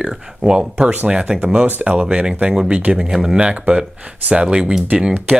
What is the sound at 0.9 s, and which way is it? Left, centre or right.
Speech, right.